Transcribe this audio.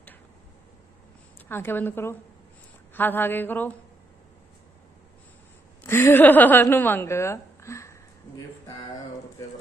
आंखें बंद करो, हाथ आगे करो। नु मांगेगा। गिफ्ट आया और क्या।